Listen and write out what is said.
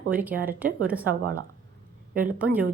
ഒരു ക്യാരറ്റ്, ഒരു സവാള. എളുപ്പം ജോലി.